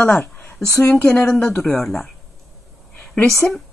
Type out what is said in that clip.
Suyun kenarında duruyorlar. Resim.